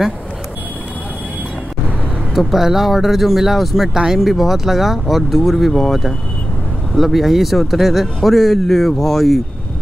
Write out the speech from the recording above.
तो पहला ऑर्डर जो मिला उसमें टाइम भी बहुत लगा और दूर भी बहुत है, मतलब यहीं से उतरे थे। अरे ले भाई।